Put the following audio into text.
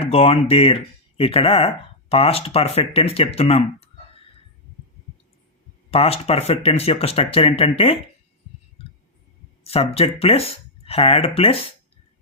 Gone there. ఇక్కడ past perfect tense చెప్తున్నాం. Past perfect tense యొక్క స్ట్రక్చర్ ఏంటంటే subject plus had plus.